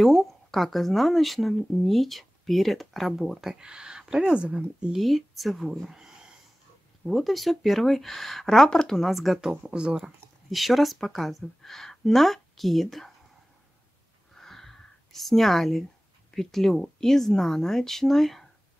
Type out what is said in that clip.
Как изнаночную нить перед работой. Провязываем лицевую. Вот и все, первый раппорт у нас готов узора. Еще раз показываю. Накид. Сняли петлю изнаночной.